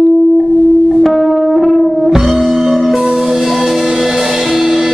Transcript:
(no speech)